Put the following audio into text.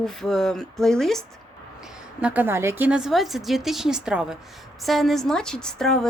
Був плейлист на каналі, який називається "Дієтичні страви". Це не значить страви.